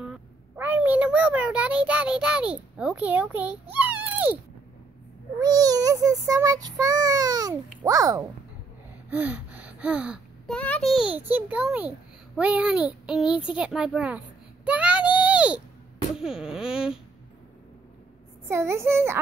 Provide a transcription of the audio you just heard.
Ride me in a wheelbarrow, Daddy, Daddy, Daddy. Okay, okay. Yay! Wee, this is so much fun. Whoa. Daddy, keep going. Wait, honey, I need to get my breath. Daddy! So this is